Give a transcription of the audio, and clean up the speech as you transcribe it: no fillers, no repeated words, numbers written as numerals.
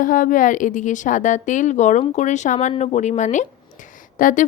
হবে। আর এদিকে সাদা তেল গরম করে সামান্য পরিমাণে তাতে